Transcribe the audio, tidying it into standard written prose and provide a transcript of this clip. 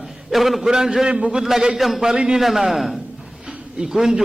এখন কোরআন শরীফ বুকুত লাগাইতাম পারিনি না? না, ই কোন?